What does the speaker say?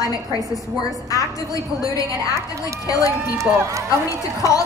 Climate crisis worse, actively polluting and actively killing people. And we need to call